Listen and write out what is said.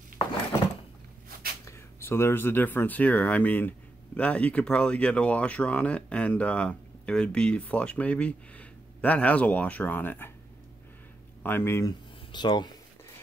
So there's the difference here. I mean, that you could probably get a washer on it and it would be flush maybe. That has a washer on it. I mean, so.